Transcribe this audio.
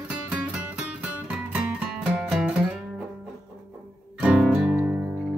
(no speech)